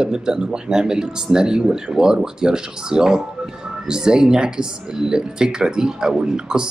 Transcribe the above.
بنبدا نروح نعمل السيناريو والحوار واختيار الشخصيات، وازاي نعكس الفكرة دي أو القصة.